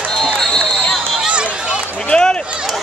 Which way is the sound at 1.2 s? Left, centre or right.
Right.